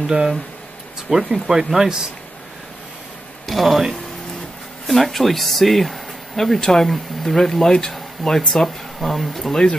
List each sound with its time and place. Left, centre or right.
0.0 s speech: centre
3.4 s speech: centre